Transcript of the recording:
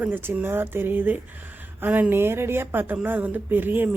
கொஞ்சம் சின்னதாக தெரியுது. ஆனால் நேரடியாக பார்த்தோம்னா அது வந்து பெரிய மீன்.